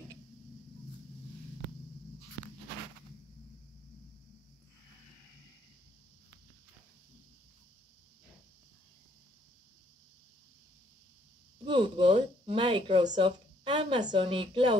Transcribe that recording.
Google, Microsoft, Amazon y Cloud.